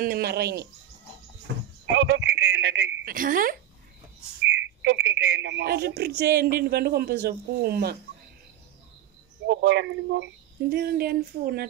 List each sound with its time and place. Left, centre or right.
0.0 s speech: right
1.9 s speech: right
4.5 s speech: right
9.5 s speech: right